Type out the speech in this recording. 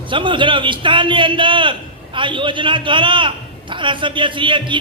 સમગ્ર વિસ્તારની અંદર આ યોજના દ્વારા ધારાસભ્યશ્રીએ.